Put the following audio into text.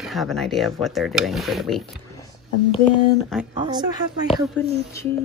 have an idea of what they're doing for the week. And then I also have my Hobonichi.